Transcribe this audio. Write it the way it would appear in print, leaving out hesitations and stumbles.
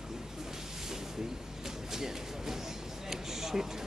Shit.